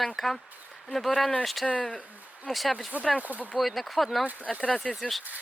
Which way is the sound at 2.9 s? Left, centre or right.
Right.